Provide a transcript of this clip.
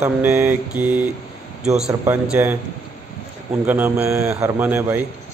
हमने कि जो सरपंच हैं उनका नाम है हरमन है भाई।